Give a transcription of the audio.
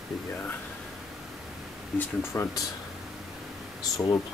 The Eastern Front solo.